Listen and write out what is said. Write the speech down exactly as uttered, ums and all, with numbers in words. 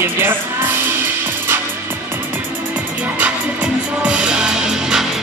Вверх.